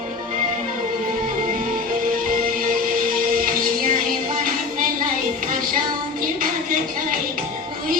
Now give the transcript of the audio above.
खुशियाँ हैं बाहें फैलाई, आशाओं के बादल छाए।